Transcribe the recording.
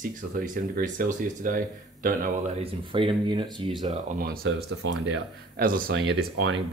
Or 37 degrees Celsius today. Don't know what that is in freedom units. Use an online service to find out. As I was saying, yeah, this ironing